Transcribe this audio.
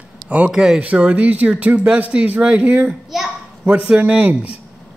Okay, so are these your two besties right here? Yep. What's their names?